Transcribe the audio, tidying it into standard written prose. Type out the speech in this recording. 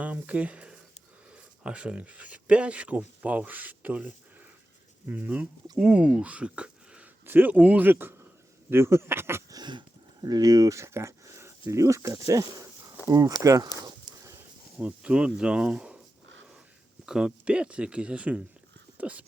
Рамки. А що він, в спячку впав, що ли? Ну, ушик. Це ужик. Диви. Люшка. Люшка — це ушка. Ото да. Капець якийсь, а що він? Та.